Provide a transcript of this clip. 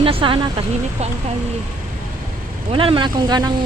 Na sana, tahimik pa ang kalye. Wala naman akong ganang.